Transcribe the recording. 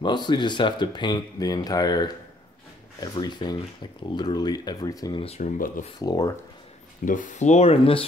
Mostly just have to paint the entire everything, like literally everything in this room but the floor. The floor in this